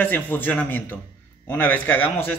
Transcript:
En funcionamiento. Una vez que hagamos